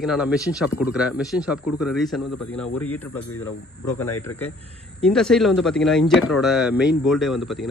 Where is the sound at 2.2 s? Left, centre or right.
Left.